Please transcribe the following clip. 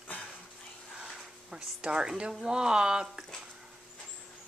We're starting to walk.